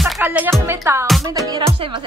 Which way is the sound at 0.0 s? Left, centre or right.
Centre.